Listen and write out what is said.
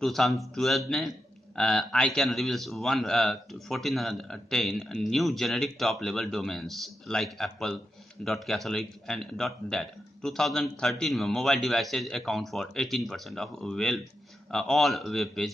2012 में ICANN reveals 1410 new generic top level domains like Apple, .Catholic and .that. 2013 में mobile devices account for 18% of all web page.